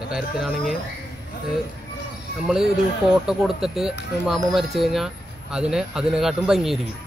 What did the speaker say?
കാര്യത്തിലാണെങ്കിൽ നമ്മൾ ഒരു ഫോട്ടോ കൊടുത്തിട്ട് മാമ വരച്ചു കഴിഞ്ഞാൽ അതിനെക്കാട്ടും ഭംഗിയായിരിക്കും.